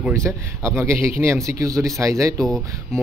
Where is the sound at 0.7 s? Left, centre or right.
Right.